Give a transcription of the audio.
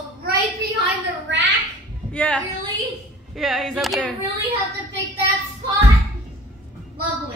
Right behind the rack? Yeah. Really? Yeah, he's up there. You really have to pick that spot? Lovely.